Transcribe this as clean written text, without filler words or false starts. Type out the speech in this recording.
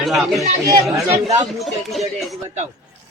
લાવ, હું ત્યાંથી જડે એથી બતાવું.